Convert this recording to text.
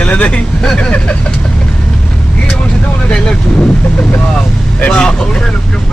ঢেলে দেই। কি বলছি তো মনে ডায়লগ।